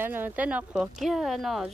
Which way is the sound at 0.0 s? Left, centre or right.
Centre.